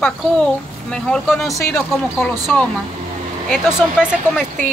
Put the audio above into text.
Pacú, mejor conocido como colosoma. Estos son peces comestibles.